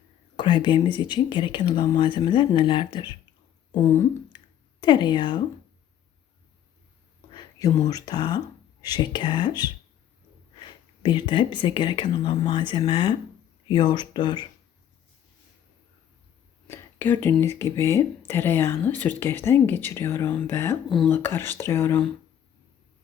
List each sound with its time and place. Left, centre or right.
0.3 s speech: centre
7.3 s speech: centre
11.0 s speech: centre
16.6 s a sound: centre
17.6 s speech: centre